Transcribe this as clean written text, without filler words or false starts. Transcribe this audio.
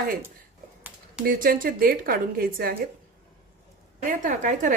आहेत मिरच्यांचे देठ काढून घ्यायचे आहेत. आणि आता काय करायचं?